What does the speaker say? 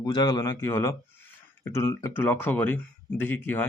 বোঝা গেল না কি হলো, একটু একটু লক্ষ্য করি, দেখি কি হয়।